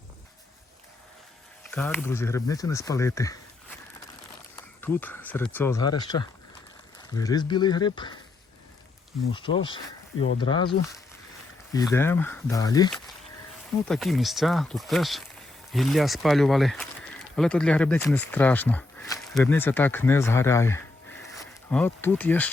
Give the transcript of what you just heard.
Так, друзі, грибницю не спалити. Тут серед цього згарища виріс білий гриб. Ну що ж, і одразу йдемо далі. Ну, такі місця, тут теж гілля спалювали. Але то для грибниці не страшно. Грибниця так не згоряє. А от тут є.